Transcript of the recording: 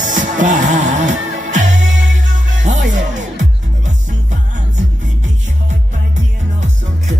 Oh yeah. Was ein Wahnsinn, wie ich heute bei dir noch so.